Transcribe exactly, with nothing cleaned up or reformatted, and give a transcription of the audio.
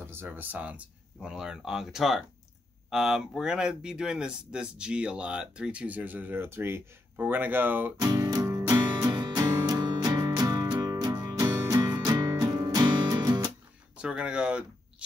Deserve songs you want to learn on guitar. Um, we're gonna be doing this this G a lot, three two zero zero zero three, but we're gonna go. So we're gonna go.